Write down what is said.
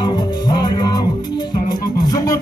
Zongo.